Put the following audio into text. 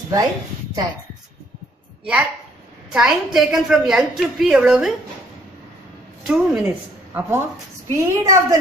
By time. L, time taken from L to P எவ்வளவு? 2 minutes. அப்போ speed of the